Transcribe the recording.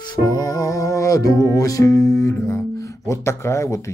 Фа, до, си, ля. Вот такая вот.